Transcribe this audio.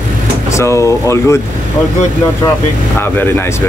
So, all good? All good, no traffic. Ah, very nice.